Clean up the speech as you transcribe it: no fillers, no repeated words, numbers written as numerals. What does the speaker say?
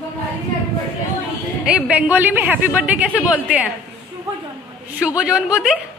ये बंगाली में happy birthday कैसे बोलते हैं? शुभ जन्मदिन।